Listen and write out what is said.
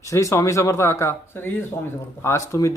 श्री स्वामी समर्थ काका. श्री स्वामी समर्थ. आज तुम्ही